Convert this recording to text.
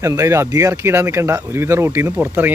എന്തായാലും അധികം ഇറക്കിയിടാൻ നിൽക്കണ്ട, ഒരുവിധം റോട്ടിൽ നിന്ന് പുറത്തിറങ്ങി.